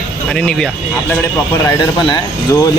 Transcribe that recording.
आणि निघूया. आपल्याकडे प्रॉपर रायडर पण आहे जो.